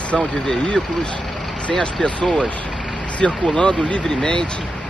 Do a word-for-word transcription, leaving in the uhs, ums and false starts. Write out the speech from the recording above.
De veículos, sem as pessoas circulando livremente.